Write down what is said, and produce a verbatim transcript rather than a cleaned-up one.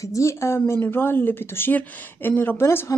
دقيقة من الرؤى اللي بتشير ان ربنا سبحانه.